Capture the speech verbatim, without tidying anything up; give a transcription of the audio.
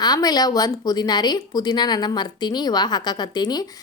ಆಮೇಲೆ ಒಂದು ಪುದೀನ ರೀ, ಪುದೀನ ನಾನು ಮರ್ತೀನಿ, ಇವಾಗ ಹಾಕಾಕತ್ತೀನಿ.